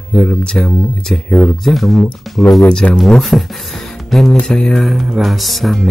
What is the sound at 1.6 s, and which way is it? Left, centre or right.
Music, centre.